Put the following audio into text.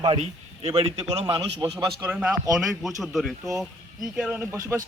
বাড়ি, এ বাড়িতে কোনো মানুষ বসবাস করে না অনেক বছর ধরে। তো কি কারণে বসবাস?